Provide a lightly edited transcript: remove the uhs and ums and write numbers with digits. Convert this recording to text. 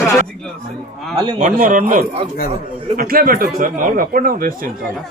One more, one more. అట్లే పెట్టొచ్చు sir, మామూలుగా up and down race చేయండి చాలు.